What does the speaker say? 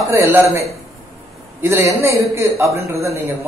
பார்க்குற எல்லாருமே இதுல என்ன இருக்கு அப்படின்றத நீங்க.